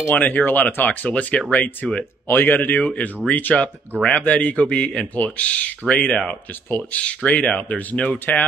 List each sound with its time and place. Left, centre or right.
0.1 s speech: left
1.0 s speech: left